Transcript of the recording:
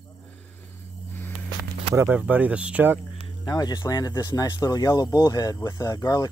What up, everybody? This is Chuck. Now I just landed this nice little yellow bullhead with a garlic.